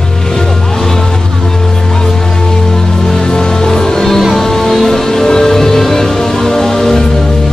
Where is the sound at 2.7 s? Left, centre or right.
Left.